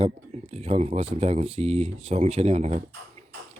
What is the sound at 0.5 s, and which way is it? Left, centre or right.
Speech, right.